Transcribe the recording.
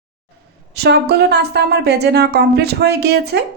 সবগুলো নাস্তা আমার ভেজে নেওয়া কমপ্লিট হয়ে গিয়েছে।